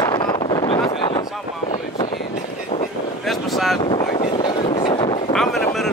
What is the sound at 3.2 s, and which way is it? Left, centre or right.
Vehicle, centre.